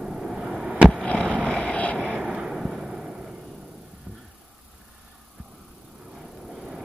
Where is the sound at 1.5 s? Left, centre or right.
Centre.